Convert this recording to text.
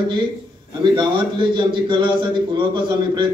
की आमी गांवांतली जी आमची कला आसा ती फुलोवपाचो आमी प्रयत्न.